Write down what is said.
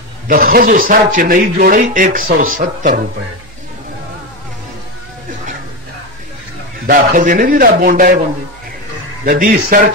د ښځو سر چې نه جوړی 170 روپۍ۔ دا ښځې نه دي، دا بونډای غوندې د دې سر۔